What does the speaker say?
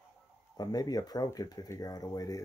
But maybe a pro could figure out a way to